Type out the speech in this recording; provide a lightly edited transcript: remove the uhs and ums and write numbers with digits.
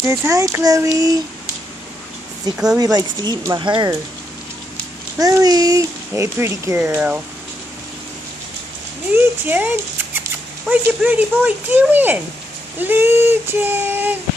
Says hi, Chloe. See, Chloe likes to eat my hair. Chloe. Hey, pretty girl. Legion. What's your pretty boy doing? Legion.